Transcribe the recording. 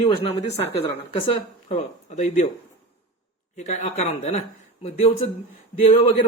वचनामध्ये सारखंच राहणार. कसं? हो, आता हे देव हे काय आकारांत आहे ना, मग देवचं देव वगैरे.